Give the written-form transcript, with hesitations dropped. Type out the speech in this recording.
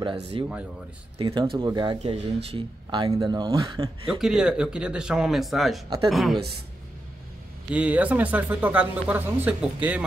Brasil. Maiores. Tem tanto lugar que a gente ainda não. Eu queria deixar uma mensagem. Até duas. Que essa mensagem foi tocada no meu coração, não sei porquê,